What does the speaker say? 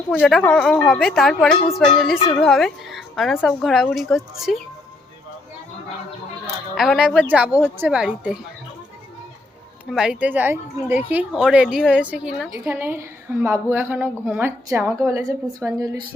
পুজোটা হবে, তারপরে পুষ্পাঞ্জলি শুরু হবে। আমরা সব ঘোরাঘুরি করছি। এখন একবার যাব হচ্ছে বাড়িতে, বাড়িতে যাই দেখি ও রেডি হয়েছে কিনা। এখানে বাবু এখনো ঘুমাচ্ছে, আমাকে বলেছে পুষ্পাঞ্জলির।